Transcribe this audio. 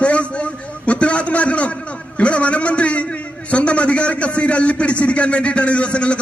ഉത്തരവാദിത്വം മാറ്റണം. ഇവിടെ വനം മന്ത്രി സ്വന്തം അധികാര കസേര അള്ളിപ്പിടിച്ചിരിക്കാൻ വേണ്ടിയിട്ടാണ് ഈ ദിവസങ്ങളിലൊക്കെ.